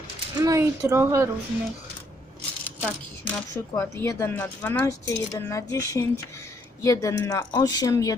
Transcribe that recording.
No i trochę różnych takich, na przykład 1 na 12, 1 na 10, 1 na 8,